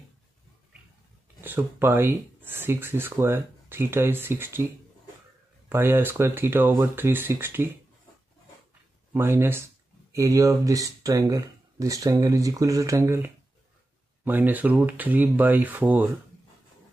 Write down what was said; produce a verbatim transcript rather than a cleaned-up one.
So pi six square, theta is sixty, pi r square theta over three sixty minus area of this triangle, this triangle is equilateral triangle, minus root three by four.